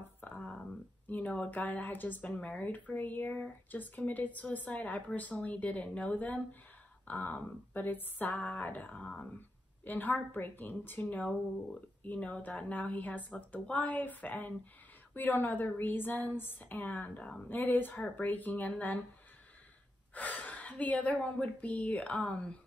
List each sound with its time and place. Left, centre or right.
0.2 s a sound: left
1.0 s a woman's voice: left
9.8 s a woman's voice: left
17.5 s a woman's voice: left
20.2 s a woman's voice: left